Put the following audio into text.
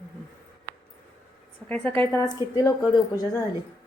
सकाळी सकाळी तर आज किती लवकर देवपूजा झाली.